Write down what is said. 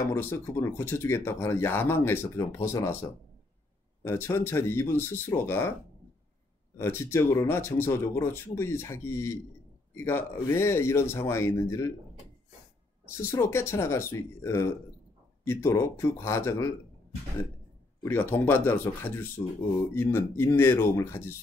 함으로써 그분을 고쳐주겠다고 하는 야망에서 좀 벗어나서 천천히 이분 스스로가 지적으로나 정서적으로 충분히 자기가 왜 이런 상황에 있는지를 스스로 깨쳐나갈 수 있도록 그 과정을 우리가 동반자로서 가질 수 있는 인내로움을 가질 수.